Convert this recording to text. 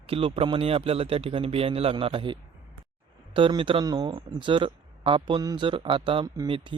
किलोप्रमाणे आपल्याला त्या ठिकाणी बियाणे लागणार आहे. तर मित्रांनो, जर आपण आता मेथी.